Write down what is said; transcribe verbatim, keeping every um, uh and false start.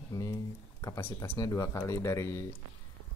Ini kapasitasnya dua kali dari.